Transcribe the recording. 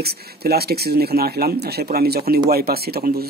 তো লাস্ট এক্সের জন্য এখানে আসলাম, আসার পর আমি যখনই ওয়াই পাচ্ছি তখন।